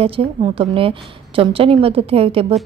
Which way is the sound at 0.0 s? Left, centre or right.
Right.